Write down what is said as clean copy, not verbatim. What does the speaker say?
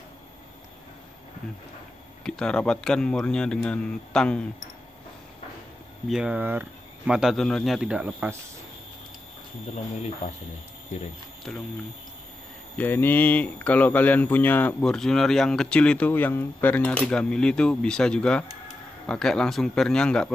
Kita rapatkan murnya dengan tang biar mata tunernya tidak lepas. 3 mili pas ini piring. 3 mili. Ya, ini kalau kalian punya bor tuner yang kecil itu, yang pernya 3 mili itu bisa juga pakai langsung pernya, nggak.